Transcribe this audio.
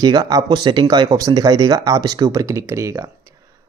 आपको सेटिंग का एक ऑप्शन दिखाई देगा, आप इसके ऊपर क्लिक करिएगा।